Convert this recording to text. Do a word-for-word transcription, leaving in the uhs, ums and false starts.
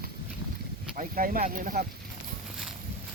ไปไกลมากเลยนะครับ